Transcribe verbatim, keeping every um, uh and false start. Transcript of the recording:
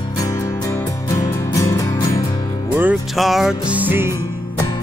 He worked hard to see.